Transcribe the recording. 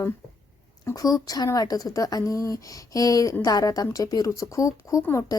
खूप छान वाटत होतं. आणि हे दारात आमच्या पेरूचं खूप खूप मोठं.